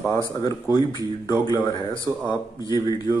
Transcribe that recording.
पास अगर कोई भी डॉग लवर है सो आप ये वीडियो।